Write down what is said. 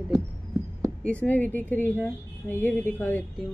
देखो इसमें भी दिख रही है, मैं ये भी दिखा देती हूँ।